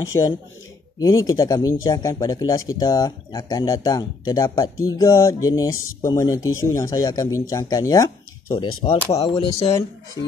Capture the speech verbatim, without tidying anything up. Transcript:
Ini kita akan bincangkan pada kelas kita akan datang. Terdapat tiga jenis permanent tissue yang saya akan bincangkan ya. So that's all for our lesson. See.